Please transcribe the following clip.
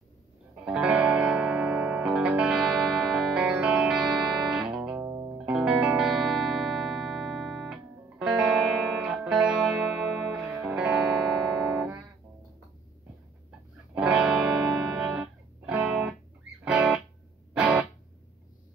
(no speech)